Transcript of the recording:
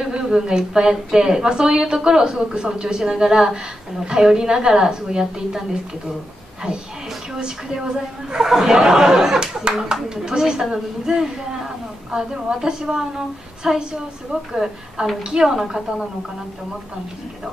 部分がいっぱいあって、まあ、そういうところをすごく尊重しながら、頼りながらすごいやっていたんですけど、はい。恐縮でございます。すいません、年下なのに。全然でも私は最初すごく器用な方なのかなって思ったんですけど。